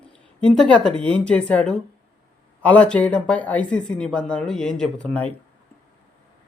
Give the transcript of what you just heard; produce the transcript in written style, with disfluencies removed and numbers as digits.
ఇంతకీ అతడు ఏం చేశాడు? అలా చేయడంపై ఐసీసీ నిబంధనలు ఏం చెబుతున్నాయి?